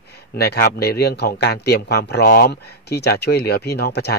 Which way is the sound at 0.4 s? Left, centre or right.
Left.